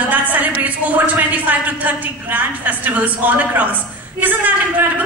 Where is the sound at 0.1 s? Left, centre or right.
Right.